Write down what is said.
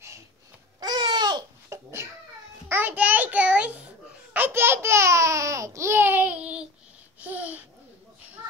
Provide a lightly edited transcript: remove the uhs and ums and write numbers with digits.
Oh, there goes. I did it! Yay!